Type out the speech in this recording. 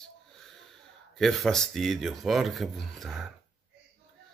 Che fastidio, porca puttana.